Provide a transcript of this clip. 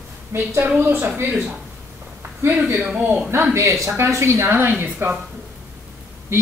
めっちゃ労働者増えるじゃん。増えるけども、なんで社会主義にならないんですか。理